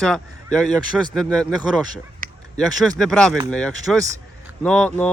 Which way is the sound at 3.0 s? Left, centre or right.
Centre.